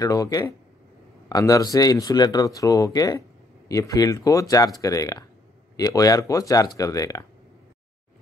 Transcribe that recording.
होके अंदर से इंसुलेटर थ्रू होके ये फील्ड को चार्ज करेगा, ये वायर को चार्ज कर देगा।